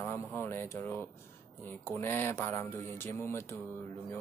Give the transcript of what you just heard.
မှမဟုတ်လည်း ကျွန်တော်တို့ ကိုယ်နဲ့ ဘာသာမတူ ယဉ်ကျေးမှုမတူ လူမျိုး